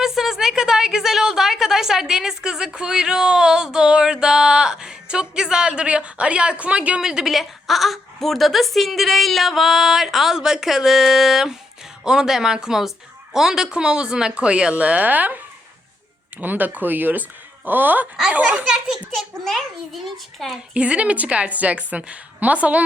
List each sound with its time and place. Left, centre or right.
0.0 s a woman's voice: centre; by 7.0 s right
7.0 s speech: centre
7.3 s a woman's voice: centre; by 15.4 s right
16.4 s speech: right
18.3 s a woman's voice: right
19.1 s a woman's voice: centre
20.7 s a woman's voice: right